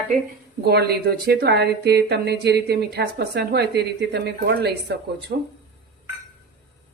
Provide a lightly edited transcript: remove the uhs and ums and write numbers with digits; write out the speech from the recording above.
માટે ગોળ લીધો છે. તો આ રીતે તમને જે રીતે મીઠાશ પસંદ હોય તે રીતે તમે ગોળ લઈ શકો છો.